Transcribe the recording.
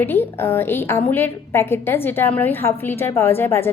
এই আমুলের প্যাকেটটা, যেটা আমরা ওই হাফ লিটার পাওয়া যায় বাজারে।